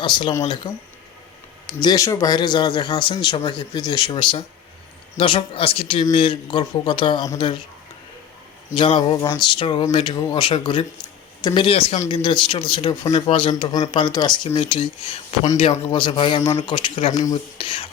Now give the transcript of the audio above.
আসসালামু আলাইকুম। দেশ ও বাইরে যারা দেখা আছেন সবাইকে প্রীতি ও শুভেচ্ছা। দর্শক, আজকে একটি মেয়ের গল্প কথা আমাদের জানাবো বা চেষ্টা করবো। মেয়েটি খুব অসহায় গরিব। তো মেয়েটি আজকে অনেকদিন ধরে চেষ্টা করতেছিল ফোনে পাওয়ার জন্য, তো ফোনে পানি। তো আজকে মেয়েটি ফোন দিয়ে আমাকে বলছে, ভাই আমি অনেক কষ্ট করে আপনি।